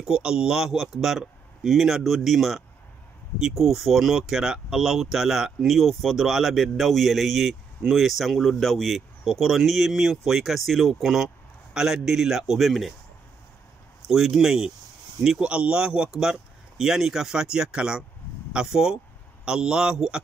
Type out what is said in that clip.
Ko Allahu akbar, n bɛna dɔ d'i ma i k'o fɔ. N'o kɛra, Alahu taala, n'i y'o fɔ dɔrɔn, Ala bɛ daw yɛlɛ i ye, n'o ye sankolo daw ye. O kɔrɔ, n'i ye min fɔ i ka seliw kɔnɔ Ala deli la, o bɛ minɛ. O ye jumɛn ye? N'i ko Allahu akbar, yanni i ka fatiya kalan, a fɔ Allahu.